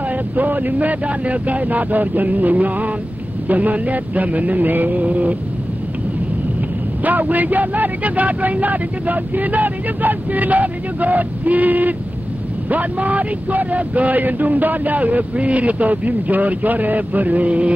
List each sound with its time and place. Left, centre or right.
0.1 s speech: right
7.0 s speech: right